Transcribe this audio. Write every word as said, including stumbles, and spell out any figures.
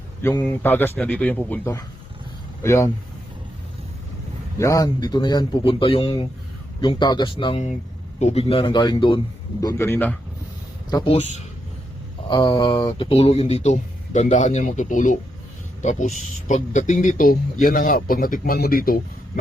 Yung tagas niya dito yung pupunta. Ayan. Yan, dito na yan pupunta yung yung tagas ng tubig na nanggaling doon, doon kanina. Tapos ah tutulo yun dito. Dandahan yan magtutulo. Tapos pagdating dito, yan na nga, pag natikman mo dito,